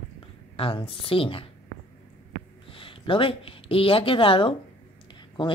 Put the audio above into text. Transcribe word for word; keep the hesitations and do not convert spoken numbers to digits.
Ansina. ¿Lo ves? Y ya ha quedado con